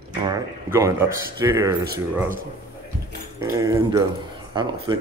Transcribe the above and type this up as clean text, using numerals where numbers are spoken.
All right, going upstairs here, Rosalind. And I don't think